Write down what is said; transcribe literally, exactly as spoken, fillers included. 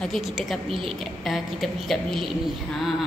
Okey, kita kat bilik, uh, kita pergi kat bilik ni. Ha.